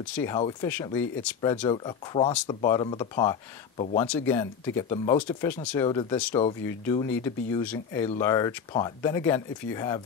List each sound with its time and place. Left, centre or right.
0.0 s speech: centre